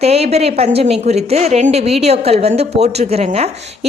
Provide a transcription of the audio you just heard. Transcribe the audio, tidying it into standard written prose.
தேய்பிறை பஞ்சமி குறித்து 2 வீடியோக்கள் வந்து போட்டிருக்கிறேங்க.